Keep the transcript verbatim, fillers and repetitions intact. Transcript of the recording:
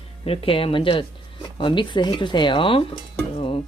이렇게 먼저 어, 믹스 해주세요.